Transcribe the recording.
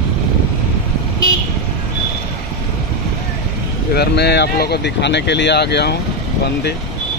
इधर मैं आप लोगों को दिखाने के लिए आ गया हूँ बंदी।